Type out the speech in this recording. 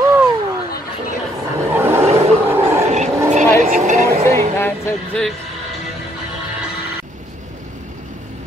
Hey, it's Moiseen, 976.